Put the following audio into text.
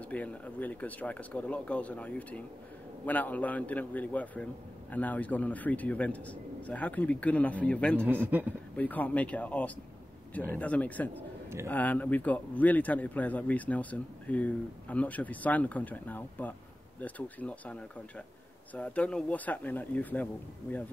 Being a really good striker, scored a lot of goals in our youth team, went out on loan, didn't really work for him, and now he's gone on a free to Juventus. So how can you be good enough for Juventus, but you can't make it at Arsenal? It doesn't make sense. Yeah. And we've got really talented players like Reiss Nelson, who I'm not sure if he's signed the contract now, but there's talks he's not signing a contract. So I don't know what's happening at youth level. We have